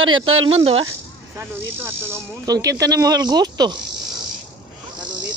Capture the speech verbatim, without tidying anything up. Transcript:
A todo el mundo, ¿va? Saluditos a todo el mundo. ¿Con quién tenemos el gusto? Saluditos.